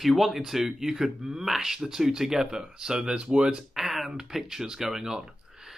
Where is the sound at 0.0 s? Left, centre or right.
Centre.